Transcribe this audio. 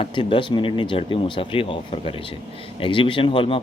5થી 10 મિનિટની ઝડપી મુસાફરી ઓફર કરે છે. એક્ઝિબિશન હોલમાં.